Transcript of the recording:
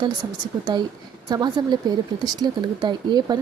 సమసిపోతాయి. సమాజంలో పేరు ప్రతిష్టలు కలుగుతాయి. ఏ పని